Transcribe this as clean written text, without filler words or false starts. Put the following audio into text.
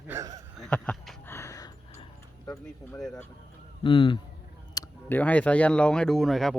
รถนี้ผมไม่ได้รับนะ เดี๋ยวให้สายันลองให้ดูหน่อยครับ